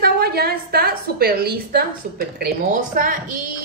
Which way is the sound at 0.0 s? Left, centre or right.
Right.